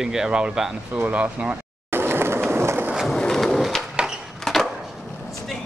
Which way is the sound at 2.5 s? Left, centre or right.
Right.